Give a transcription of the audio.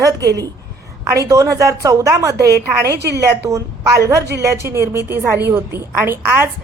गेली आणि 2014मध्ये ठाणे जिल्ह्यातून पालघर जिल्ह्याची निर्मिती झाली होती आणि आज.